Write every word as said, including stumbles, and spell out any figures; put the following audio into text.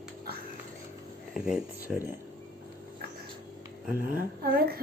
Evet, söyle. Ana. Ana.